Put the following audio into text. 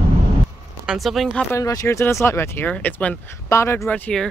And something happened right here to this light right here. It's been battered right here.